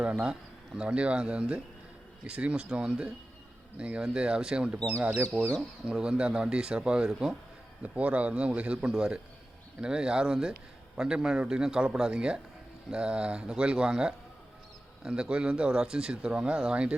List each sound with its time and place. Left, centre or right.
0.0 s speech: right
5.8 s speech: centre
7.8 s speech: right
8.9 s speech: centre